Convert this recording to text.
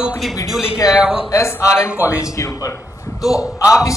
लोगों के लिए वीडियो लेके आया हूँ SRM college के ऊपर। तो आप इस